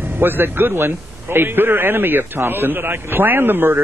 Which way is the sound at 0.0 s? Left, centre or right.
Right.